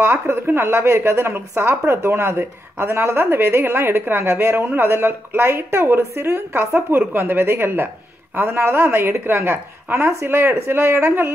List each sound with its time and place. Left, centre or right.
0.0 s speech: right